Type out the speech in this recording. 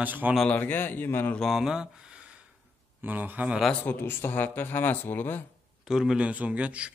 Shu xonalarga и mana romi, mana hamma расход, usta haqqi hammasi bo'lib 4 million so'mga tushib.